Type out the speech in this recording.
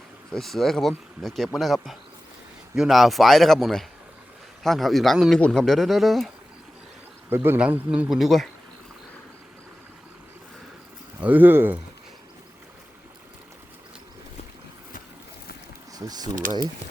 สวยๆ ครับผม เดี๋ยวเก็บมานะครับ อยู่หน้าฝายนะครับหม่องนี้ ทางเขาอีกหลังหนึ่งนี่พุ่นครับ เดี๋ยวไปเบิ่งหลังหนึ่งพุ่นดีกว่า เออ สวยๆ